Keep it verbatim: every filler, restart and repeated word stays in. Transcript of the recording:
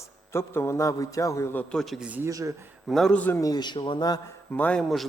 Тобто вона витягує лоточок з їжею, вона розуміє, що вона має можливість.